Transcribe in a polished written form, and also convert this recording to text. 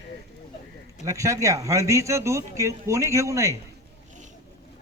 लक्षात घ्या, हळदीचं दूध कोणी घेऊ नये.